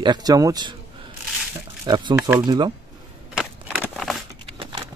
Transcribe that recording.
1 চামচ Epsom salt নিলাম।